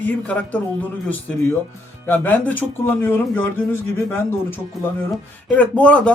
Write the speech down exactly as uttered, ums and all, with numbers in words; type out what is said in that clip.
İyi bir karakter olduğunu gösteriyor. Ya ben de çok kullanıyorum. Gördüğünüz gibi ben de onu çok kullanıyorum. Evet, bu arada.